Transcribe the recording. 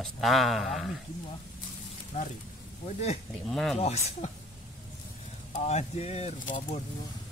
Tah. Bikin mah. Nari. Wede. Di emam. Anjir, babon.